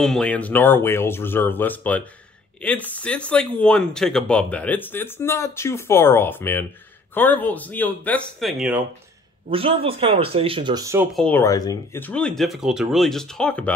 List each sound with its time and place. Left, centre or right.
0.0 s speech: centre
9.5 s speech: right
11.1 s speech: centre